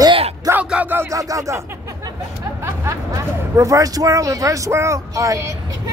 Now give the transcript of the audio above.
Yeah, go, go, go, go, go, go. Reverse twirl, reverse twirl. All right.